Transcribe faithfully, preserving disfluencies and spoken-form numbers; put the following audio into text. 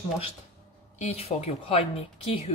Most így fogjuk hagyni kihűlni.